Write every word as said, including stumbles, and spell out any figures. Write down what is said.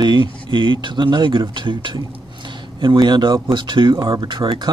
E to the negative two t. And we end up with two arbitrary